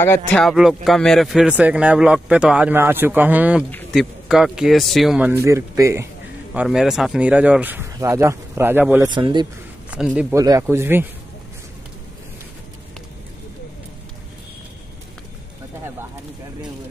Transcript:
स्वागत है आप लोग का मेरे फिर से एक नए ब्लॉग पे। तो आज मैं आ चुका हूँ दीपका के शिव मंदिर पे और मेरे साथ नीरज और राजा, राजा बोले संदीप, संदीप बोले या कुछ भी। पता है बाहर निकल रहे हैं।